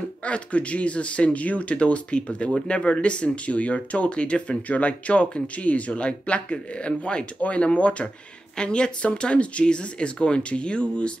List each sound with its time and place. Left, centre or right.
0.2 s speech: left
7.3 s speech: left